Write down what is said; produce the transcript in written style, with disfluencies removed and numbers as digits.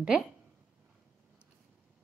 అంటే.